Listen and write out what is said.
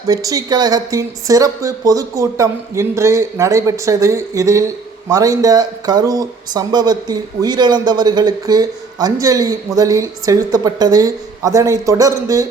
வெற்றி கழகத்தின் சிறப்பு பொதுக்கூட்டம் இன்று நடைபெற்றது. இதில் மறைந்த கரூர் சம்பவத்தில் உயிரிழந்தவர்களுக்கு அஞ்சலி முதலில் செலுத்தப்பட்டது. அதனைத் தொடர்ந்து.